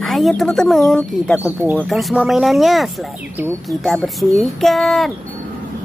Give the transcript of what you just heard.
Ayo teman-teman, kita kumpulkan semua mainannya. Setelah itu kita bersihkan.